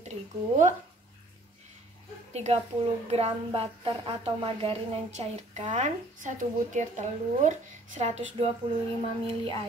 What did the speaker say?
Terigu, 30 gram butter atau margarin yang cairkan, 1 butir telur, 125 ml.